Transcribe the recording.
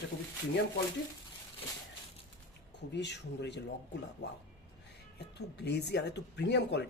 এটা খুবই premium quality, খুবই সুন্দর। এই যে লকগুলা, ওয়াও, এত গ্লেজি আর এত প্রিমিয়াম কোয়ালিটি।